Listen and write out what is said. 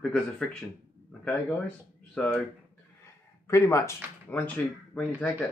Because of friction. Okay, guys? So pretty much when you take that